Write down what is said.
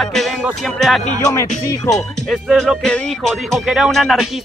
Que vengo siempre aquí yo me exijo. Esto es lo que dijo, dijo que era un anarquista.